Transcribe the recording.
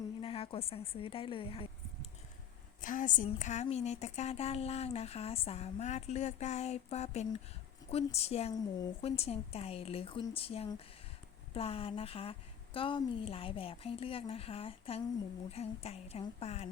นี้นะคะ กดสั่งซื้อได้เลยค่ะ ค่ะสินค้ามีในตะกร้าด้านล่างนะคะ สามารถเลือกได้ว่าเป็นกุนเชียงหมูกุนเชียงไก่ หรือกุนเชียง ปลานะคะ ก็มีหลายแบบให้เลือกนะคะ ทั้งหมูทั้งไก่ทั้งปลา